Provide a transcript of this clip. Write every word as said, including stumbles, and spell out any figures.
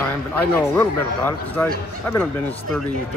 But I know a little bit about it because I, I've been in business thirty,